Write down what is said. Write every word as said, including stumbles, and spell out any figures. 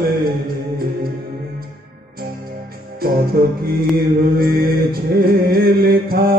কত কি রয়েছে লেখা।